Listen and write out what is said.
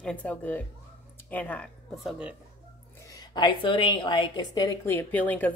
And so good. And hot, but so good. All right, so it ain't like aesthetically appealing because